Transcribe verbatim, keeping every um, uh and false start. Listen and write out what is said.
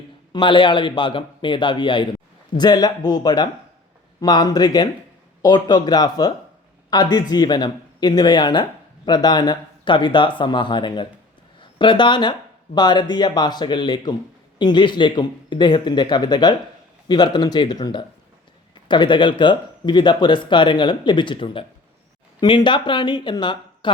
മലയാള വിഭാഗം മേധാവിയായിരുന്നു. ജലഭൂപടം, മാന്ത്രികൻ, ഓട്ടോഗ്രാഫ്, അതിജീവനം എന്നിവയാണ് പ്രധാന കവിതാ സമാഹാരങ്ങൾ. പ്രധാന ഭാരതീയ ഭാഷകളിലേക്കും ഇംഗ്ലീഷിലേക്കും ഇദ്ദേഹത്തിന്റെ കവിതകൾ വിവർത്തനം ചെയ്തിട്ടുണ്ട്. കവിതകൾക്ക് വിവിധ പുരസ്കാരങ്ങളും ലഭിച്ചിട്ടുണ്ട്. മിണ്ടാപ്രാണി എന്ന.